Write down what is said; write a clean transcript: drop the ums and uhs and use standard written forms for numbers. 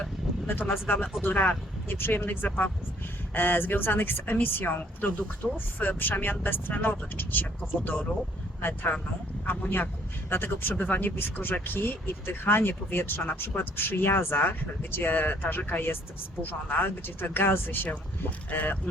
My to nazywamy odorami, nieprzyjemnych zapachów związanych z emisją produktów przemian beztlenowych, czyli siarkowodoru, metanu, amoniaku. Dlatego przebywanie blisko rzeki i wdychanie powietrza, na przykład przy jazach, gdzie ta rzeka jest wzburzona, gdzie te gazy się